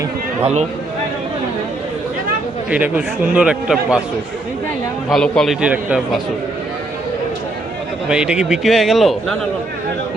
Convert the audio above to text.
ভালো। এটা খুব সুন্দর একটা বাছুর, ভালো কোয়ালিটির একটা বাছুর। ভাই, এটা কি বিক্রি হয়ে গেল? না না।